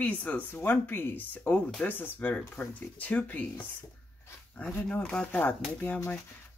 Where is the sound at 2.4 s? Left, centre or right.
Left.